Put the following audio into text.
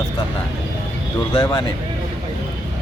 असताना दुर्दैवाने.